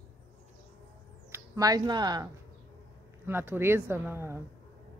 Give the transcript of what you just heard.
Mais na natureza, na.